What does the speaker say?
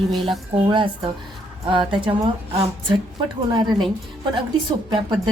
वेळेला कोवळं असतं, त्याच्यामुळं झटपट होणारं नाही, पण अगदी सोप्या पद्धती.